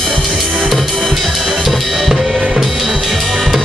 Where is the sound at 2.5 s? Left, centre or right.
Centre.